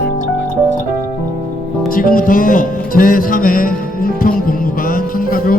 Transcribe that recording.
지금부터 제3회 웅평 공무관 한가족.